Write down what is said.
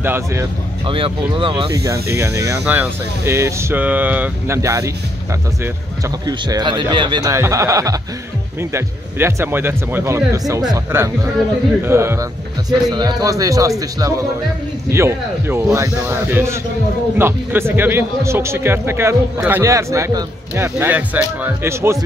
De azért. Ami a pólódon van? Igen. Nagyon szép. És nem gyári, tehát azért csak a külseje. Hát egy BMW ne legyen gyári. Mindegy, hogy egyszer majd valamit összehozhat. Rendben. Ezt össze lehet hozni, és azt is levlogoljuk. Jó. Na, köszi Kevin, sok sikert neked, aztán nyerd meg, Igyekszek majd. És hozz.